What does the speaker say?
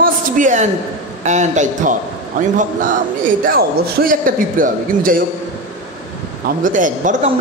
Must be an ant, I thought. আমি ভাবলাম এটা অবশ্যই একটা পিঁপড়ে হবে, কিন্তু যাই হোক, আমাকে তো একবারও কামড়।